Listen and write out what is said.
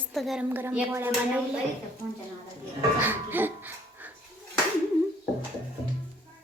मस्त गरम गरम पोळ्या बनवल्या. फोनच्या नादात.